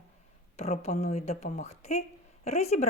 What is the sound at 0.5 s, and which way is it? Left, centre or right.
Speech, left.